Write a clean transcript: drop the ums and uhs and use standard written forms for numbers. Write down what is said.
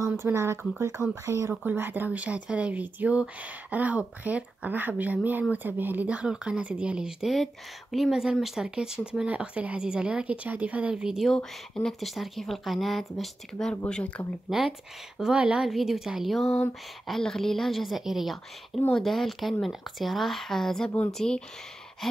نتمنى راكم كلكم بخير وكل واحد راهو يشاهد في هذا الفيديو راهو بخير. نرحب بجميع المتابعين اللي دخلوا القناة ديالي جديد واللي مازال ما اشتركتش. نتمنى أختي العزيزة اللي راكي تشاهدي في هذا الفيديو انك تشتركي في القناة باش تكبر بوجودكم البنات. voilà الفيديو تاع اليوم على الغليله الجزائرية. الموديل كان من اقتراح زبونتي.